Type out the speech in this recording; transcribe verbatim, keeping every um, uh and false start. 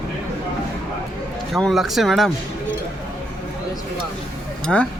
কেমন লাগছে ম্যাডাম? হ্যাঁ।